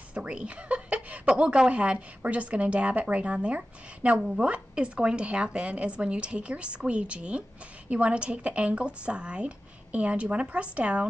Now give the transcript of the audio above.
3. But we'll go ahead. We're just going to dab it right on there. Now what is going to happen is when you take your squeegee, you want to take the angled side and you want to press down.